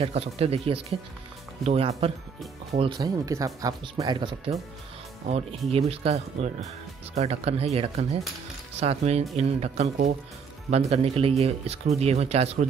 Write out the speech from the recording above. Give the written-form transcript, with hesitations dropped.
Add कर सकते हो। देखिए इसके दो यहाँ पर होल्स हैं, उनके साथ आप इसमें ऐड कर सकते हो। और ये भी इसका ढक्कन है, ये ढक्कन है। साथ में इन ढक्कन को बंद करने के लिए ये स्क्रू दिए हुए हैं, 4 स्क्रू।